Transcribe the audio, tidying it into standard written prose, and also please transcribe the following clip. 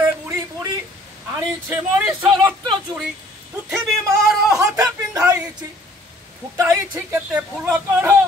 ବୁଡ଼ି ବୁଡ଼ି ଆଣିଛି ମଣିଷ ରତ୍ନ ଚୁଡ଼ି, ପୃଥିବୀ ମାର ହାତେ ପିନ୍ଧାଇଛି, ଫୁଟାଇଛି କେତେ ଫୁଲ କଢ଼।